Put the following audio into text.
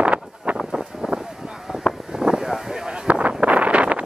Yeah.